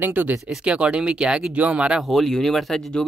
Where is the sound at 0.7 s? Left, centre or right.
Right.